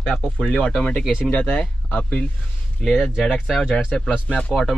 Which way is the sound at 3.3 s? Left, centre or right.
Centre.